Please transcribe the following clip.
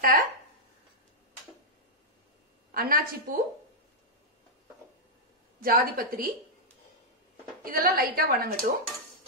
அன்னாச்சி பூ, ஜாதிபத்திரி இதெல்லாம் லைட்டா வணங்கட்டும்.